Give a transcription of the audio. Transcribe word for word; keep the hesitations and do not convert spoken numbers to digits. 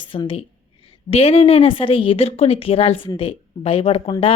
వస్తుంది. దేనినైనా సరే ఎదుర్కొని తీరాల్సిందే, భయపడకుండా.